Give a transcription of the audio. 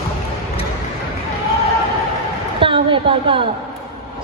大会报告。